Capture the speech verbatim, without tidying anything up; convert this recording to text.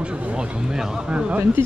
어, 좋네요. 벤티.